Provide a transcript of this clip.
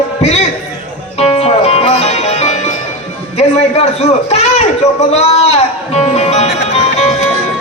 फिरीत then my काढसू. काय? Chocobar.